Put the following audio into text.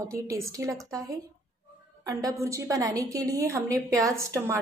बहुत ही टेस्टी लगता है। अंडा भुर्जी बनाने के लिए हमने प्याज, टमाटर।